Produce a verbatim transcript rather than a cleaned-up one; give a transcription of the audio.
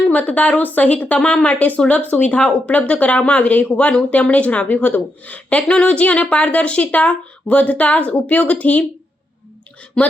મતદારો સહિત તમામ માટે સુલભ સુવિધા ઉપલબ્ધ કરાવવામાં આવી રહી હોવાનું તેમણે જણાવ્યું હતું. ટેકનોલોજી અને પારદર્શિતા વધતા ઉપયોગથી.